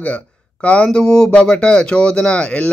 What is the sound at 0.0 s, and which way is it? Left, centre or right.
Speech, left.